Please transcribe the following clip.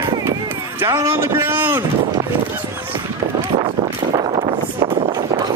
Down on the ground.